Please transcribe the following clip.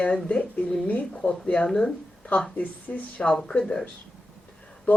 De ilmi kodlayanın tahdissiz şavkıdır.